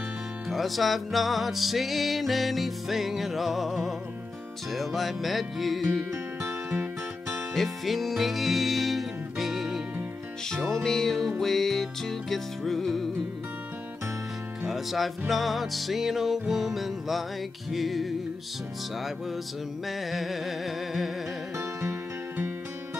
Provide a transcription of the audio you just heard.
'Cause I've not seen anything at all till I met you. If you need me, show me a way to get through. 'Cause I've not seen a woman like you since I was a man.